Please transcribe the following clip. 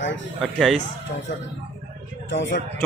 28 64 64।